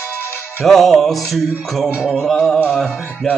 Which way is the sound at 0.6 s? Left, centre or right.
Centre.